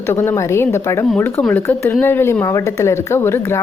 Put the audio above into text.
தகுந்த மாதிரி இந்த படம் முழுக்க முழுக்க திருநெல்வேலி மாவட்டத்தில் இருக்க ஒரு